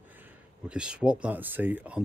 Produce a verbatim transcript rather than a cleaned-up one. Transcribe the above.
We can swap that seat onto